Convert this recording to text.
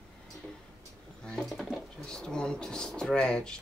I just want to stretch.